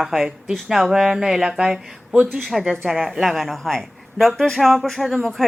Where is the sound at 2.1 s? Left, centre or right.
Right.